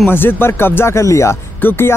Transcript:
मस्जिद पर कब्जा कर लिया, क्योंकि।